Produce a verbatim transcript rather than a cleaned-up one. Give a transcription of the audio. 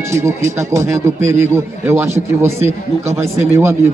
Antigo que tá correndo perigo. Eu acho que você nunca vai ser meu amigo.